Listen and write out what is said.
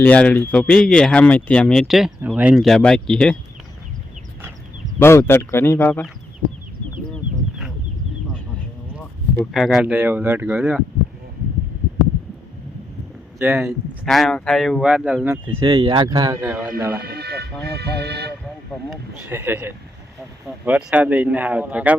યારડી તો પી ગઈ સામેથી આમ હેઠે વાઈન ક્યાં બાકી હે. બહુ તડકો નહીં બાપા, ભૂખા કાઢે એવો તડકો છે. ક્યાંય છાંયો થાય એવું વાદળ નથી છે, એ આઘા આઘા વાદળ. વરસાદ ના આવતો કા.